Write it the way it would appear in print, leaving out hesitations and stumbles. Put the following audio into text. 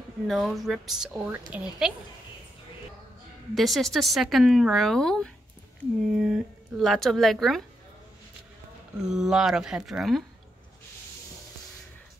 No rips or anything. This is the second row. Lots of legroom, lot of headroom.